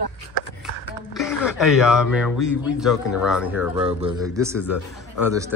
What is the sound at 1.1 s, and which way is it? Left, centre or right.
Speech, centre.